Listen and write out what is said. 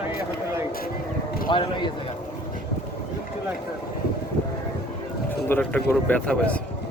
সুন্দর একটা গরু ব্যথা পাইছে।